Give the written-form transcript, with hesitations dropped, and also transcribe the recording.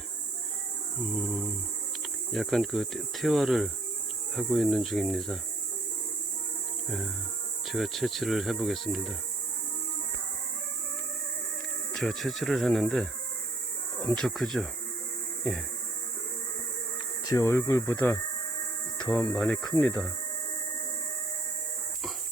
약간 그 퇴화를 하고 있는 중입니다. 제가 채취를 해 보겠습니다. 제가 채취를 했는데 엄청 크죠? 예. 제 얼굴보다 더 많이 큽니다.